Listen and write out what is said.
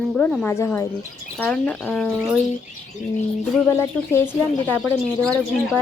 না মাজা হয়নি, কারণ ওই দুপুরবেলা একটু খেয়েছিলাম, দিয়ে তারপরে মেয়ের ঘরে ঘুম।